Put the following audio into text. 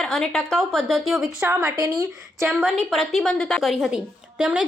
અને ટકાઉ પદ્ધતિઓ વિકસાવવા માટેની ચેમ્બરની પ્રતિબદ્ધતા કરી હતી. તેમણે.